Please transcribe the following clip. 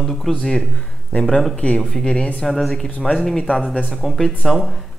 Do Cruzeiro. Lembrando que o Figueirense é uma das equipes mais limitadas dessa competição.